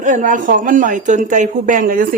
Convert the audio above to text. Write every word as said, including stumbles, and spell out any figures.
เอิ้นว่าของมันหน่อยจนใจผู้แบ่งก็จังซี่